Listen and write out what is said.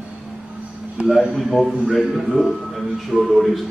The light will go from red to blue and will show load is.